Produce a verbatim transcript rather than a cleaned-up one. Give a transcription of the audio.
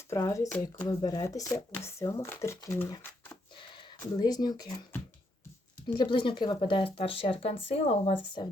Справі, за яку ви беретеся, у всьому терпіння. Близнюки. Для близнюків випадає старший аркан сила, у вас все.